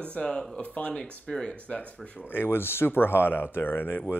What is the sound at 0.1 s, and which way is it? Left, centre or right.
Speech, centre.